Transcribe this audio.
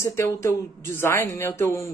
Você ter o teu design, né, o teu